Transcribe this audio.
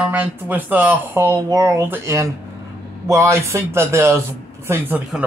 With the whole world, and well, I think that there's things that can